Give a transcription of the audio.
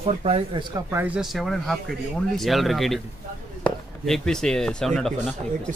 Offer price, इसका price है 7.5 KD only. 7.5 KD. एक पीस 7.5 है ना? एक।